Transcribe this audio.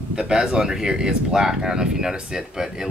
The bezel under here is black. I don't know if you noticed it, but it